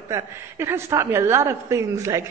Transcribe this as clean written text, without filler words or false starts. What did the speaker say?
That. It has taught me a lot of things, like.